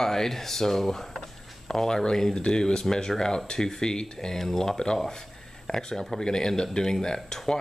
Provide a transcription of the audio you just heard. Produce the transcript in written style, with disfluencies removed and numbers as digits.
So all I really need to do is measure out 2 feet and lop it off. Actually, I'm probably going to end up doing that twice.